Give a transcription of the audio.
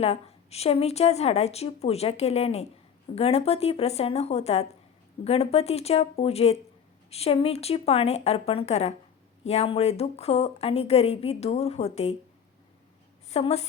शमीच्या झाडाची पूजा केल्याने गणपती प्रसन्न होतात. गणपतीच्या पूजेत शमीची पाने अर्पण करा. यामुळे दुःख आणि गरिबी दूर होते. समस्या.